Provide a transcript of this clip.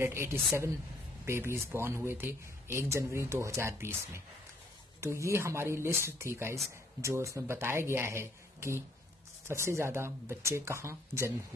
87 babies born हुए थे 1 जनवरी 2020 में। तो ये हमारी लिस्ट थी गाइस, जो इसमें बताया गया है कि सबसे ज़्यादा बच्चे कहाँ जन्म हुए।